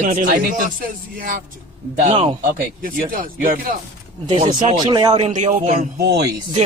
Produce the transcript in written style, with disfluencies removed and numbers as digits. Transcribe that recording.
I need to. Law says you have to. No. Okay. Yes, it does. Look it up. This is actually out in the open. For boys.